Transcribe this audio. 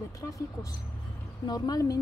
De tráficos. Normalmente.